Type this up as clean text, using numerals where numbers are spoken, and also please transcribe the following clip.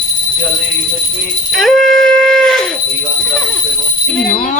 জলে ভস্মে।